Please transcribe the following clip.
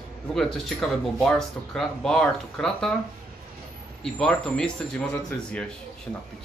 W ogóle to jest ciekawe, bo bar to krata i bar to miejsce, gdzie można coś zjeść, się napić.